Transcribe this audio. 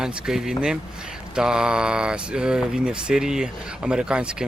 Афганської війни та війни в Сирії американськими.